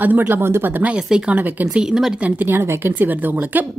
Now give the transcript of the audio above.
அது மட்டும் இல்லாமல் வந்து பார்த்தோம்னா எஸ்ஐக்கான வேகன்சி, இந்த மாதிரி தனித்தனியான வேகன்சி வருது உங்களுக்கு.